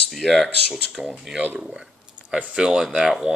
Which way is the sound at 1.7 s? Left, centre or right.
Centre.